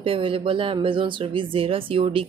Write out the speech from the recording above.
पे अवेलेबल है। Amazon service दे रहा, COD।